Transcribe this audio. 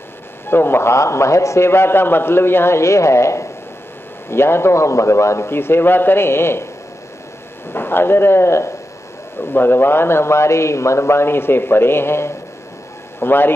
तो महत सेवा का मतलब यहाँ ये है, या तो हम भगवान की सेवा करें, अगर भगवान हमारी मनवाणी से परे हैं, हमारी।